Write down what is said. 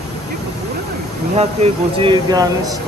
250g。